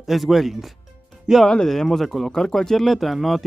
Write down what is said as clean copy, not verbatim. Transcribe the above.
Swearing. Y ahora le debemos de colocar cualquier letra, no.